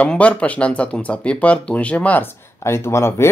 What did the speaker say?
100 प्रश्नांचा तुमचा paper, 200 marks आणि तुम्हाला वेळ.